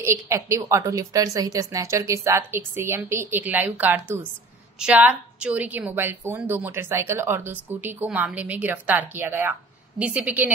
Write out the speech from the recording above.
एक active auto lifter सहित snatcher के साथ एक सीएमपी, एक लाइव कारतूस, 4 चोरी के mobile phone, 2 motorcycle और 2 स्कूटी को मामले में गिरफ्तार किया गया। डीसीपी के।